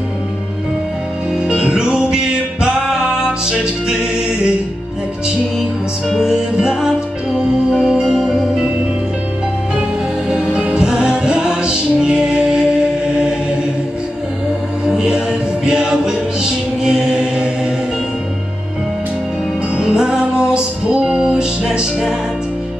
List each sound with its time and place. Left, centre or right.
1.5 s music: centre
5.6 s music: centre
10.3 s music: right
14.9 s music: centre
19.8 s music: centre